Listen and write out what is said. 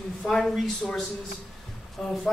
Find resources, find